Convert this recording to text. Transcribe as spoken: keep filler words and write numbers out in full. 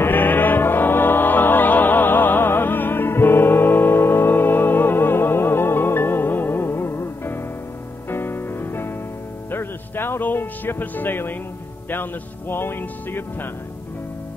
On board. There's a stout old ship a-sailing down the squalling sea of time.